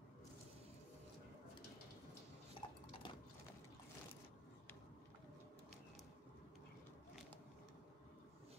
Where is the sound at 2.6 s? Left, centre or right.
Left.